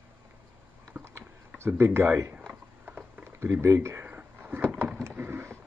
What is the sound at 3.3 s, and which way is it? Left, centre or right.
Speech, right.